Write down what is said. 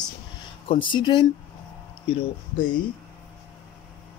Considering the